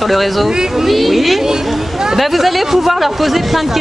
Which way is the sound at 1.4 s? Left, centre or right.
Centre.